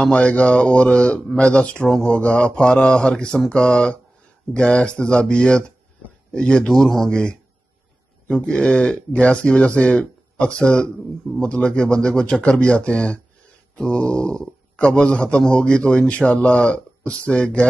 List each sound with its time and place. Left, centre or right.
0.0 s a man's voice: centre